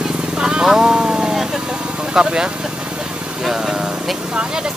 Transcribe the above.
Oh, lengkap ya. Ya, nih. Soalnya ada.